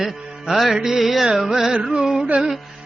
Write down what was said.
அடியவருடன்.